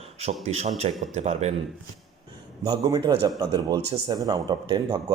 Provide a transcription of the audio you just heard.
শক্তি সঞ্চয় করতে পারবেন। ভাগ্য মিটার আজ আপনাদের বলছে 7 out of 10। ভাগ্য।